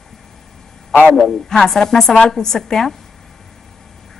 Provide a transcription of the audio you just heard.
हाँ मैम। हाँ सर, अपना सवाल पूछ सकते हैं आप।